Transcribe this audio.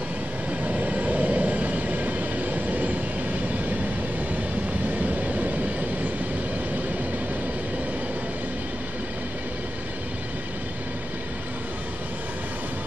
(no speech)